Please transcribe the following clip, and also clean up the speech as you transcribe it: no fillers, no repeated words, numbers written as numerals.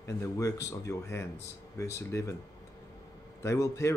and the works of your hands. Verse 11. They will perish.